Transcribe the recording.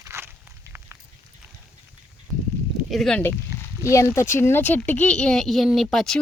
ఇదిగోండి, ఎంత చిన్న చెట్టుకి ఎన్ని పచ్చి.